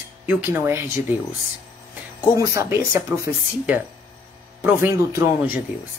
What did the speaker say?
e o que não é de Deus? Como saber se a profecia provém do trono de Deus?